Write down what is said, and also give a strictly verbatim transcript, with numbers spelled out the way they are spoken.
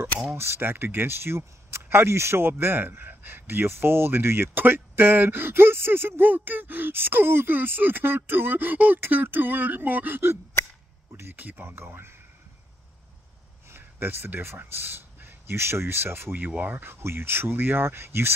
All stacked against you. How do you show up then? Do you fold and do you quit then? This isn't working. Screw this. I can't do it. I can't do it anymore. Or do you keep on going? That's the difference. You show yourself who you are, who you truly are. You